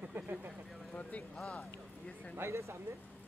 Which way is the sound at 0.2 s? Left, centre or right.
Right.